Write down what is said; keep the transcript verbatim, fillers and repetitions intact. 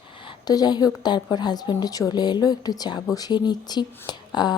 তো যাই হোক, তারপর হাজব্যান্ডও চলে এলো, একটু চা বসিয়ে নিচ্ছি।